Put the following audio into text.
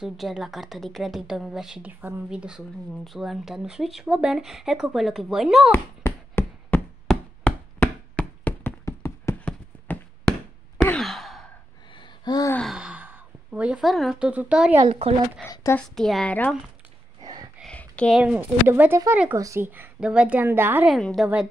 Distruggere la carta di credito invece di fare un video su Nintendo Switch. Va bene, ecco quello che vuoi. No! Voglio fare un altro tutorial con la tastiera, che dovete fare così. Dovete andare, dovete